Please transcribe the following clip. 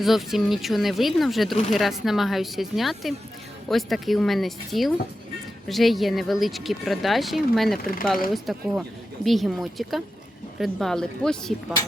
Зовсім нічого не видно, вже другий раз намагаюся зняти. Ось такий у мене стіл. Вже є невеличкі продажі. У мене придбали ось такого бігемотика. Придбали посіпаку.